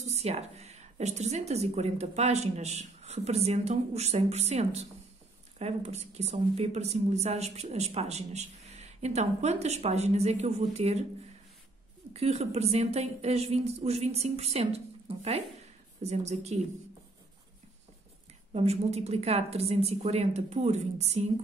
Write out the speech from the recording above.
Associar. As 340 páginas representam os 100%. Okay? Vou pôr aqui só um P para simbolizar as páginas. Então, quantas páginas é que eu vou ter que representem os 25%? Ok? Fazemos aqui, vamos multiplicar 340 por 25.